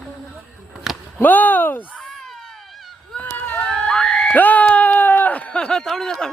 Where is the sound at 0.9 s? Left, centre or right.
Centre.